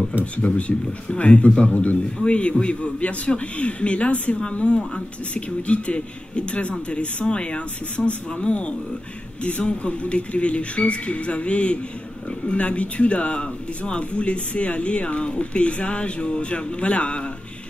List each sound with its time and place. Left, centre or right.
0.2 s a man's voice: left